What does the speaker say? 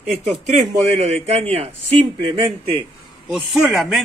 Estos tres modelos de caña simplemente o solamente.